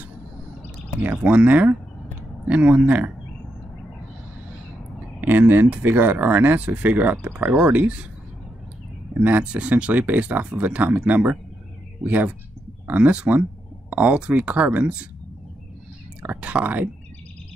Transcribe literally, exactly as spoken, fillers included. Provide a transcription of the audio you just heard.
We have one there and one there. And then to figure out R N S, we figure out the priorities, and that's essentially based off of atomic number. We have on this one, all three carbons are tied.